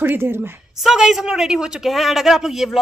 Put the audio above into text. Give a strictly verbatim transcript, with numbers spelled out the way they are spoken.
थोड़ी देर में। So guys हम लोग रेडी हो चुके हैं एंड अगर आप लोग ये व्लॉग।